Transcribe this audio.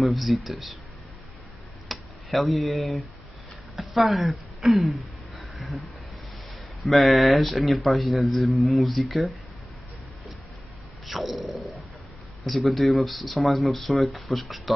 Visitas. Hell yeah! High five! Mas a minha página de música, só 51, só mais uma pessoa que depois gostar.